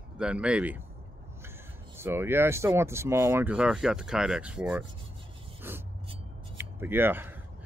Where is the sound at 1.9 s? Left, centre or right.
Centre.